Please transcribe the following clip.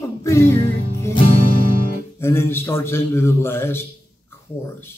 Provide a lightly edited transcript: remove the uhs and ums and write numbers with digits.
A beer can. And then it starts into the last chorus.